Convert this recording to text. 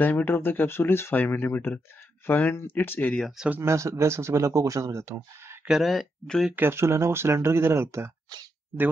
Diameter of the capsule is 5 millimetre, find its area. मैं सबसे पहले आपको क्वेश्चन समझाता हूँ। कह रहा है जो एक कैप्सूल है ना वो सिलेंडर की तरह लगता है। देखो।